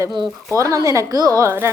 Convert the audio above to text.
ഒരെണ്ണം നിനക്ക്.